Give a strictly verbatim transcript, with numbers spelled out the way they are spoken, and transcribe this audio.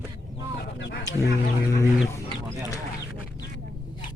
อืม